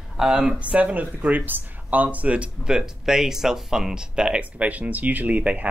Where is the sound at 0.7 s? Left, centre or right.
Right.